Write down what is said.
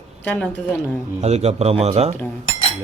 அதுக்கப்புறமா தான்.